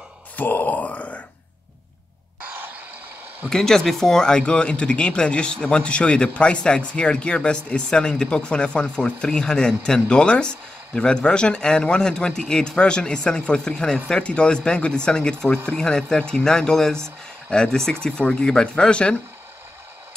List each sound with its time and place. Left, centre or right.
0.4 s speech: left
2.4 s a sound: right
3.4 s speech: centre